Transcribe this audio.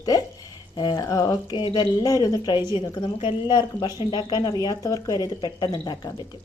Okay, ഇതെല്ലാവരും ഒന്ന് try ചെയ്ത് നോക്കും. നമുക്കെല്ലാവർക്കും ഭക്ഷണം ഉണ്ടാക്കാൻ അറിയാത്തവർക്ക് വരെ ഇത് പെട്ടെന്ന് ഉണ്ടാക്കാൻ പറ്റും.